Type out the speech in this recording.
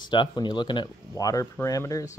Stuff when you're looking at water parameters.